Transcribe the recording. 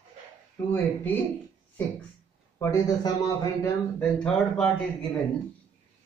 286. What is the sum of n term? When third part is given,